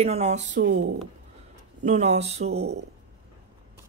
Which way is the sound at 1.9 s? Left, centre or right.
Right.